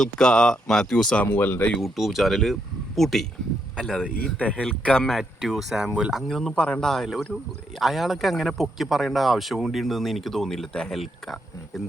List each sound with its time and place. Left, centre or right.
0.0 s speech: centre
1.1 s speech: centre
1.8 s speech: centre
4.2 s speech: centre
6.2 s speech: centre